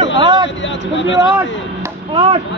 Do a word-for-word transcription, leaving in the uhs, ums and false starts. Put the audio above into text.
आठ, संजीव आठ, आठ।